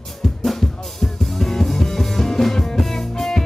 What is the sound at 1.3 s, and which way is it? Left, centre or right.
Music, centre.